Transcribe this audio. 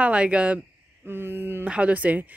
Like a how to say?